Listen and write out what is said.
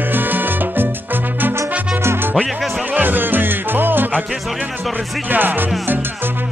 Oye, qué sabor. Aquí en Soriana Torrecilla.